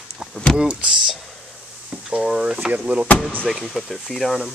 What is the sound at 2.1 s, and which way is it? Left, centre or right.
Speech, centre.